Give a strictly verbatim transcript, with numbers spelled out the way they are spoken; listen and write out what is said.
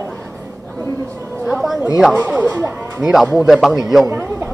你老你老母在帮你用。